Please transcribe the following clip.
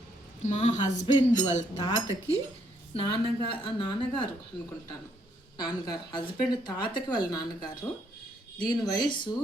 మా హస్బెండ్ వాళ్ళ తాతకి నాన్నగారు అనుకుంటాను, నాన్నగారు, హస్బెండ్ తాతకి వాళ్ళ నాన్నగారు. దీని వయసు.